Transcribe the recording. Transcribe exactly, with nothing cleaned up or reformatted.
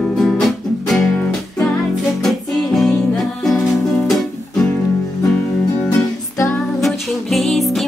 Катя, Катерина. Стал очень близким.